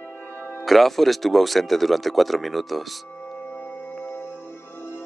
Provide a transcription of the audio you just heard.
Crawford estuvo ausente durante 4 minutos.